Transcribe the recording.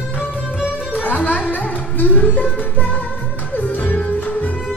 I like that.